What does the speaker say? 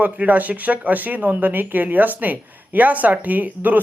व क्रीडा शिक्षक अशी नोंदणी केली असणे यासाठी दुरुस्त.